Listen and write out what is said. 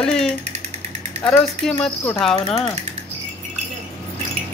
अरे उसकी मत उठाओ ना।